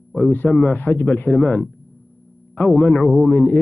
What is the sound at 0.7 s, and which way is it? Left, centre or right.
A man's voice, left.